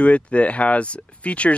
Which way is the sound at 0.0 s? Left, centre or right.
Left.